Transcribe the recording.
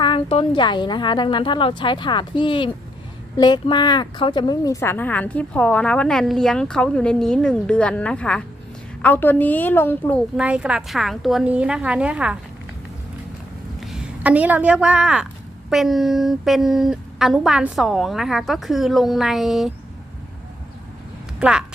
างต้นใหญ่นะคะ ดังนั้นถ้าเราใช้ถาดที่ เล็กมากเขาจะไม่มีสารอาหารที่พอนะว่าแนนเลี้ยงเขาอยู่ในนี้1 เดือนนะคะ เอาตัวนี้ลงปลูกในกระถางตัวนี้นะคะเนี่ยค่ะ อันนี้เราเรียกว่าเป็นอนุบาล2นะคะ ก็คือลงใน กระ